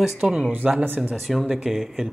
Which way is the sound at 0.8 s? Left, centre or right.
Right.